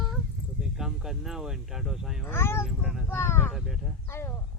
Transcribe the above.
તો કંઈ કામકાજ ના હોય ને ટાઢો સાંય હોય તો લીમડાના સાંયે બેઠા બેઠા.